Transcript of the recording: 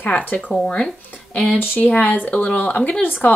Catacorn, and she has a little, I'm gonna just call